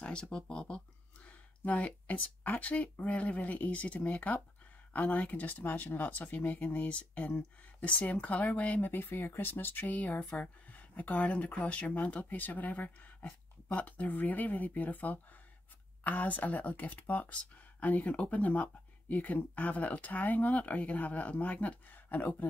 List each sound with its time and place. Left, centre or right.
0.0 s speech: centre
8.8 s speech: left